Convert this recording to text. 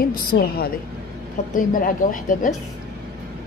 بالصورة هذه، تحطين ملعقة واحدة بس.